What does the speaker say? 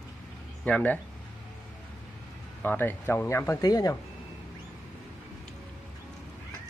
ញ៉ាំដែរអត់ទេចង់ញ៉ាំផឹកទីចង់។